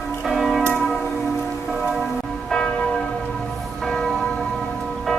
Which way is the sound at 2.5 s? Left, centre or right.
Centre.